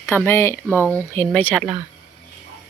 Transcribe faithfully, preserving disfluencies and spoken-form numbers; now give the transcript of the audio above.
ทำให้มองเห็นไม่ชัดแล้วค่ะ